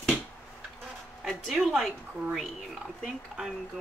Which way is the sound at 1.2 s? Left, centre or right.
Centre.